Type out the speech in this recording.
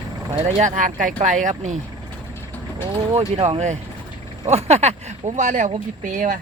ไประยะทางไกลๆครับนี่ โอ้ยพี่น้องเลย ผมว่าแล้วผมสิเปว่ะ